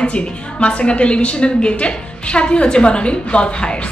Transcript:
চিনি। মাছরাঙ্গা টেলিভিশনের গেটের সাথে হচ্ছে বনানী গলফ হায়ার্স।